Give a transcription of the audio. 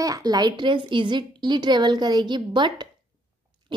Light rays easily travel करेगी, but.